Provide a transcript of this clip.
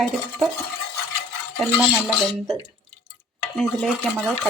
പരിപ്പ് എല്ലാം നല്ല വെന്ത്. ഇനി ഇതിലേക്ക് നമ്മൾ.